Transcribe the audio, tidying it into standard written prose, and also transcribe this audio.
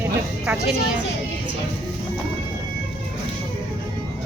এটা কাছে নিয়ে আসো।